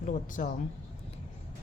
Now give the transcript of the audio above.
รูดสอง